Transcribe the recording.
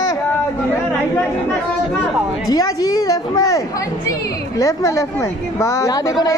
जिया जी left में, left में, left में, बस। यहाँ देखो ना।